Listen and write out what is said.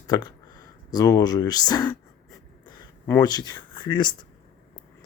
Так зволожуєшся. Мочить хвіст.